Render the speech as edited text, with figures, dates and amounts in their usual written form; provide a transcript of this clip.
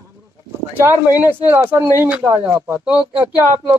4 महीने से राशन नहीं मिल रहा है यहाँ पर, तो क्या आप लोग?